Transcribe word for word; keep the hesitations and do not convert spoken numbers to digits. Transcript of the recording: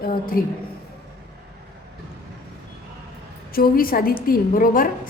three. चोवीस अधिक तीन बरोबर.